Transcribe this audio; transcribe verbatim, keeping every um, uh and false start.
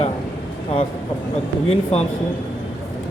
Uniforms.